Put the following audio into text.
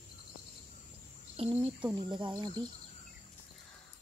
इनमें तो नहीं लगाए अभी।